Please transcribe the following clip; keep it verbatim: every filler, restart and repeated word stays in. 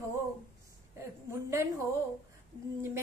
हो, मुंडन हो।